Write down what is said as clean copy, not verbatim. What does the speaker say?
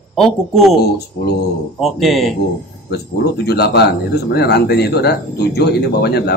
Oh, kuku. Kuku 10. Oke. Kuku ke 10, 7, 8. Itu sebenarnya rantainya itu ada 7, ini bawahnya 8.